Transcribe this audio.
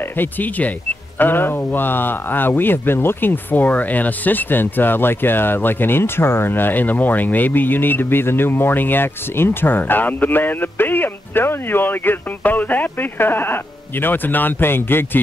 Hey, TJ. You know, we have been looking for an assistant, like an intern in the morning. Maybe you need to be the new Morning X intern. I'm the man to be. I'm telling you, you want to get some folks happy. You know, it's a non-paying gig,